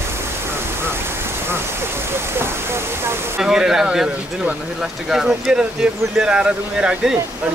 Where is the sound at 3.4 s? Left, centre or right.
Centre.